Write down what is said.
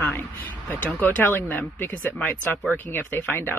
But don't go telling them because it might stop working if they find out.